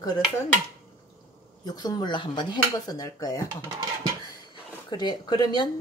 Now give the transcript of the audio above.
그릇은 육수물로 한번 헹궈서 넣을 거예요. 그러면.